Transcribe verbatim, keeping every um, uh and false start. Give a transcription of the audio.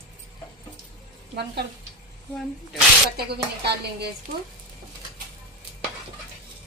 बंद कर। वन। पत्ते को भी निकाल लेंगे इसको।